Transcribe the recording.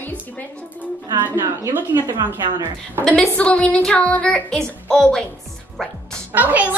Are you stupid or something? No, you're looking at the wrong calendar. The Miss Lorena calendar is always right. Okay,